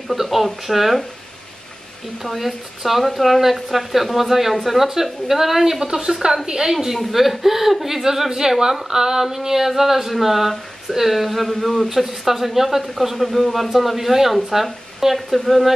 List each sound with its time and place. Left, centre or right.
0.1 s speech: centre
2.2 s speech: centre
6.4 s a woman's voice: right
6.7 s a woman's voice: centre
15.1 s speech: centre